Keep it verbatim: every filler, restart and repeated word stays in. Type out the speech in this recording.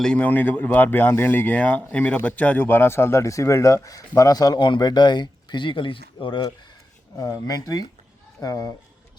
لئی میں انی وار بیان دین لئی گیا۔ ایہہ میرا بچہ جو باراں سال دا ڈس ایبلڈ آ، باراں سال آن بیڈ آ ایہہ فزیکلی اور مینٹلی۔